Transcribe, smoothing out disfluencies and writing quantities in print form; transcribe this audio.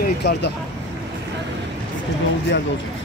Yukarıda. Herkesin olduğu yerde olacak.